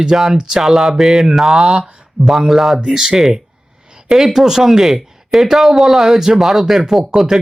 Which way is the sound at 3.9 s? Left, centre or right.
Right.